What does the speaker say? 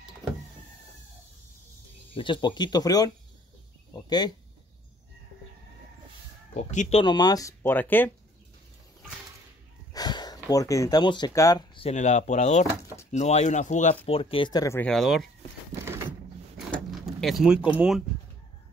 Le echas poquito freón, ok. Poquito nomás, ¿por qué? Porque necesitamos checar si en el evaporador no hay una fuga, porque este refrigerador es muy común.